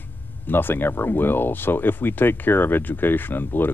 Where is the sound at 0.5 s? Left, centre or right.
Left.